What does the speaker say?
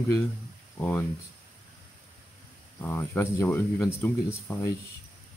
Und ich weiß nicht, aber irgendwie, wenn es dunkel ist, fahre ich.